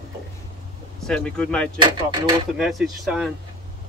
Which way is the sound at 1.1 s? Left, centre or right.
Centre.